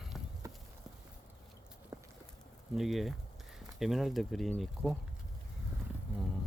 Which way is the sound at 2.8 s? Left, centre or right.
Centre.